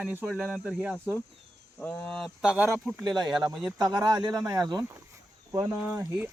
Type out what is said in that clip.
पाणी सोडल्यानंतर हे असं तगारा फुटलेला आहे ह्याला, म्हणजे तगारा आलेला नाही अजून, पण ही.